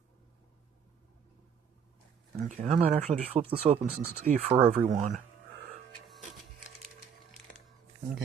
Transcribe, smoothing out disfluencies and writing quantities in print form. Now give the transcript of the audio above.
Okay, I might actually just flip this open since it's E for everyone. Okay.